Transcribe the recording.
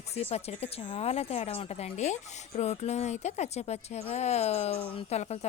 Mixie పచ్చడికి చాలా తేడా ఉంటుందండి. రోట్లో అయితే కచ్చపచ్చగా తొలకలు.